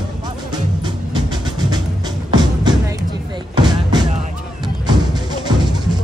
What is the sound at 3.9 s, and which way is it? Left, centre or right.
Music, centre.